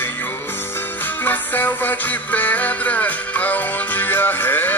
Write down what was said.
Na selva de pedra, aonde a